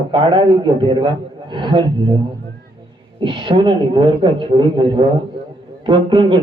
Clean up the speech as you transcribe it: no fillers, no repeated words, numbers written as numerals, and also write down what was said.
કાળ આવી ગયો ભેરવા. અરે ભેરવા, સોનાની દ્વારકા છોડી ભેરવા પોકરણગઢ.